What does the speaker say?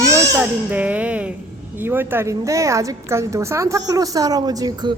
2월달인데 아직까지도 산타클로스 할아버지 그